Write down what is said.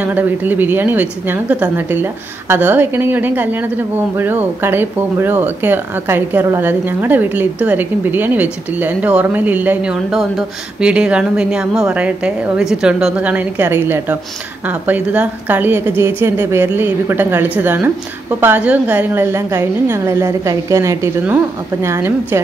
ഞങ്ങളുടെ വീട്ടിൽ ബിരിയാണി വെച്ച് ഞങ്ങൾക്ക് തന്നിട്ടില്ല. അഥവാ വെക്കണമെങ്കിൽ എവിടെയും കല്യാണത്തിന് പോകുമ്പോഴോ കടയിൽ പോകുമ്പോഴോ ഒക്കെ കഴിക്കാറുള്ളൂ. അല്ലാതെ ഞങ്ങളുടെ വീട്ടിൽ ഇതുവരയ്ക്കും ബിരിയാണി വെച്ചിട്ടില്ല. എന്റെ ഓർമ്മയിലില്ല. ഇനി ഉണ്ടോ എന്തോ, വീഡിയോ കാണുമ്പോൾ ഇനി അമ്മ പറയട്ടെ വെച്ചിട്ടുണ്ടോ എന്ന് കാണാൻ എനിക്കറിയില്ല കേട്ടോ. അപ്പോൾ ഇതാ കളിയൊക്കെ ജയിച്ചതിന്റെ പേരിൽ എബിക്കുട്ടൻ കളിച്ചതാണ്. അപ്പോൾ പാചകവും കാര്യങ്ങളെല്ലാം കഴിഞ്ഞു. ഞങ്ങളെല്ലാവരും കഴിക്കാനായിട്ടിരുന്നു. അപ്പോൾ ഞാനും